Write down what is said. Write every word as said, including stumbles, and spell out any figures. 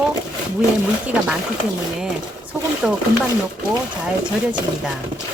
무에 물기가 많기 때문에 소금도 금방 녹고 잘 절여집니다.